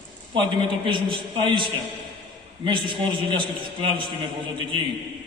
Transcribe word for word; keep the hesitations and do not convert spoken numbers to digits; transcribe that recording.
Που αντιμετωπίζουν στα ίσια μέσα στους χώρους δουλειάς και τους κλάδους στην εργοδοτική.